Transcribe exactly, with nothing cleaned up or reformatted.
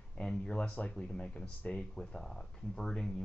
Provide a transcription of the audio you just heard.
And you're less likely to make a mistake with uh, converting.